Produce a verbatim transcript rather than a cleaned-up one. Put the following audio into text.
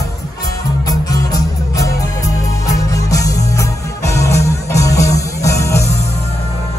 (no speech)